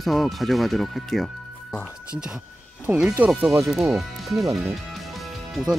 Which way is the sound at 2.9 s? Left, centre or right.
Right.